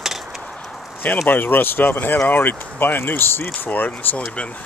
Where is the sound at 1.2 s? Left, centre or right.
Left.